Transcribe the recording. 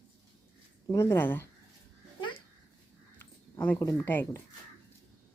விழுந்துடாத. அதை கொடு, மிட்டாய் கொடு.